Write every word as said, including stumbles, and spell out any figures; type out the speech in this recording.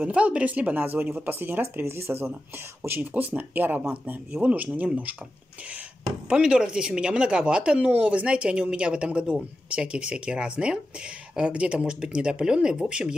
На Wildberries, либо на Озоне. Вот последний раз привезли с Озона. Очень вкусно и ароматно. Его нужно немножко. Помидоров здесь у меня многовато, но, вы знаете, они у меня в этом году всякие-всякие разные. Где-то, может быть, недопыленные. В общем,